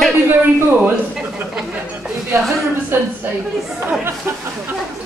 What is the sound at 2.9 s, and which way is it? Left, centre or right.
Speech, right.